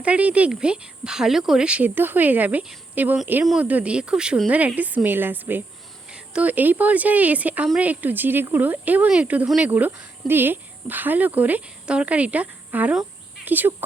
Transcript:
তাড়াতাড়ি দেখবে ভালো করে সেদ্ধ হয়ে যাবে এবং এর মধ্য দিয়ে খুব সুন্দর একটি স্মেল আসবে। তো এই পর্যায়ে এসে আমরা একটু জিরে গুঁড়ো এবং একটু ধনে গুঁড়ো দিয়ে ভালো করে তরকারিটা আরও কিছুক্ষণ।